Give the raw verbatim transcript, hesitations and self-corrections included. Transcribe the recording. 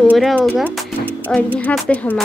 हो रहा होगा। और यहाँ पे हमारा।